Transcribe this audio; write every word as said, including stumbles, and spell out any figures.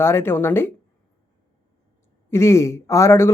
దారి అయితే ఉందండి. ఇది ఆరు అడుగుల.